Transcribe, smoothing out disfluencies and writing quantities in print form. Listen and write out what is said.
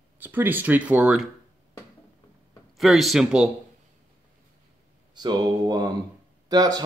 It's pretty straightforward, very simple. So that's